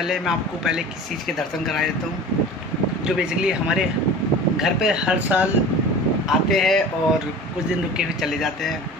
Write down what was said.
पहले मैं आपको पहले किसी चीज़ के दर्शन करा देता हूँ जो बेसिकली हमारे घर पे हर साल आते हैं और कुछ दिन रुक के फिर चले जाते हैं।